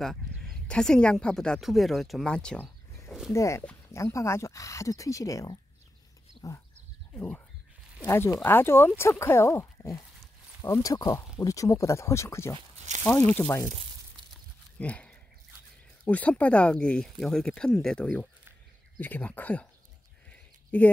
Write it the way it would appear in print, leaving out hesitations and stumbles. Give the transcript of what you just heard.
자생 양파보다 두 배로 좀 많죠. 근데 양파가 아주 아주 튼실해요. 아주 아주 엄청 커요. 예. 엄청 커. 우리 주먹보다 훨씬 크죠. 아, 이거 좀 봐요, 여기. 예. 우리 손바닥이 이렇게 폈는데도 이렇게 막 커요. 이게.